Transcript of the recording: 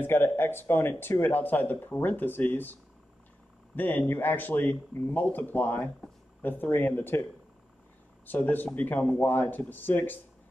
It's got an exponent to it outside the parentheses. Then you actually multiply the 3 and the 2. So this would become y to the sixth.